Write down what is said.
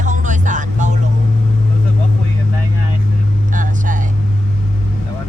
ห้องโดยสารเบาลง รู้สึกว่าคุยกันได้ง่ายขึ้น อ่าใช่ แต่ว่า